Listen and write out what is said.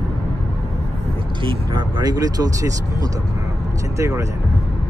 Clean, গাড়িগুলি চলছে smooth, আপনারা চিন্তাই করা যায় না।